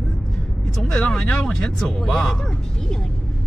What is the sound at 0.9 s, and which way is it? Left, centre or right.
Speech, centre.